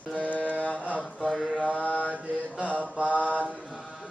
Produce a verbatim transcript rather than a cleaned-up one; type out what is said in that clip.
เลอปราจิตปัน